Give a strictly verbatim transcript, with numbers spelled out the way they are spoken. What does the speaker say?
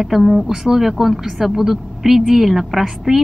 Поэтому условия конкурса будут предельно простыми.